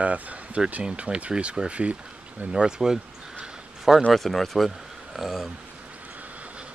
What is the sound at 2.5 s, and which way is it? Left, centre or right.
Speech, centre.